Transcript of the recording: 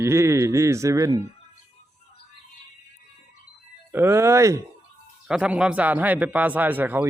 นี่เซเว่น เอ้ย เขาทำความสะอาดให้ไปปาทรายใส่เขา